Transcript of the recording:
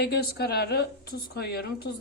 Göz kararı tuz koyuyorum. Tuz.